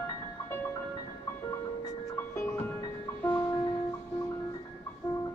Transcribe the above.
(no speech)